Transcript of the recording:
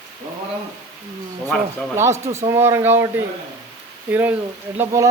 Last సోమవారం కాబట్టి ఈరోజు ఎడ్ల పొలాలు.